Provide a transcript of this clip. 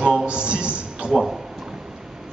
6-3.